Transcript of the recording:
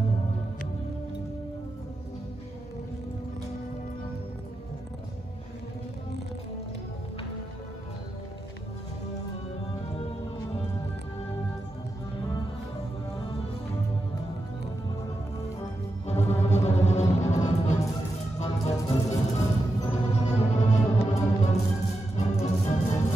(no speech)